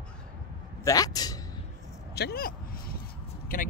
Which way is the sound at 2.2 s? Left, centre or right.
Left.